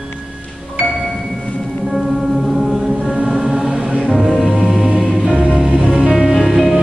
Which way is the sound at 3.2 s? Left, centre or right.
Centre.